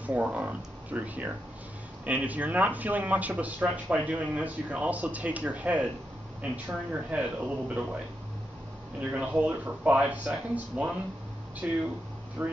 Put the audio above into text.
Forearm through here. And if you're not feeling much of a stretch by doing this, you can also take your head and turn your head a little bit away. And you're going to hold it for 5 seconds. 1, 2, 3.